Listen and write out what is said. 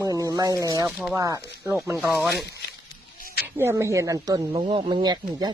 มื้อนี้ไม่แล้ว เพราะว่าโลกมันร้อน ยายมาเห็นอันต้นมะงอกมะแงกนี่ยาย